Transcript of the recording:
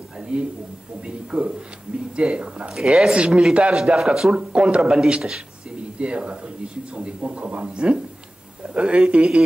Alliés aux belliqueux militaires en Afrique. Esses militares da África do Sul, contrabandistas. Ces militaires d'Afrique du Sud sont des contrebandistes. E,